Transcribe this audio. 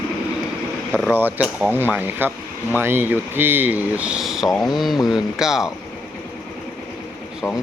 รอเจ้าของใหม่ครับ ไม่อยู่ที่29,000